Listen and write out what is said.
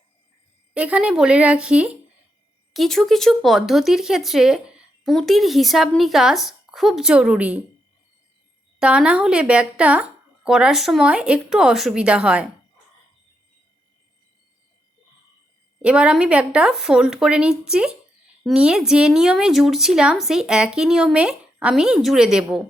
এখানে বলে রাখি, কিছু কিছু পদ্ধতির ক্ষেত্রে পুঁতির হিসাব নিকাশ খুব জরুরি, তা না হলে ব্যাগটা করার সময় একটু অসুবিধা হয়। এবার আমি ব্যাগটা ফোল্ড করে নিচ্ছি, নিয়ে যে নিয়মে জুড়ছিলাম সেই একই নিয়মে আমি জুড়ে দেব।